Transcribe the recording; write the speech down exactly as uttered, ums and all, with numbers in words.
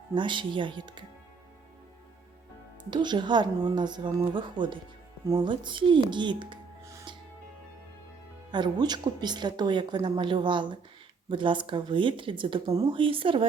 Наші ягідки. Дуже гарно у нас з вами виходить. Молодці, дітки! А ручку після того, як ви намалювали, будь ласка, витріть за допомогою серветки.